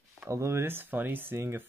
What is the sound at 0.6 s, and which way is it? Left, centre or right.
Speech, right.